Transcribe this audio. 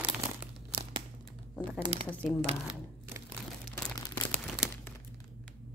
Punta kami sa simbahan.